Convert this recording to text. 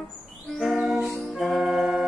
(no speech)